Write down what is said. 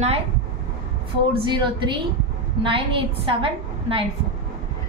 940398 794.